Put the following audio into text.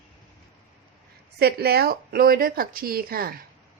เสร็จแล้วโรยด้วยผักชีค่ะ